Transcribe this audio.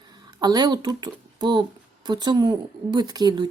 Але отут по цьому убитки йдуть.